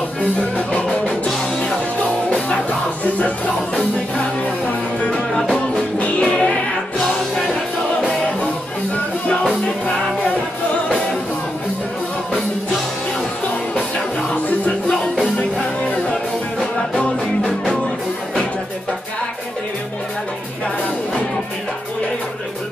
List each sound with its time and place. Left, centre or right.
0.2 s music: left
5.9 s music: left
6.2 s music: left
13.9 s music: left
14.9 s music: left